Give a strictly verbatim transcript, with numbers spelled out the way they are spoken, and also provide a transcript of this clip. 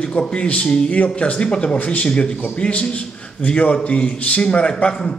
Ιδιωτικοποίηση ή οποιασδήποτε μορφής ιδιωτικοποίησης, διότι σήμερα υπάρχουν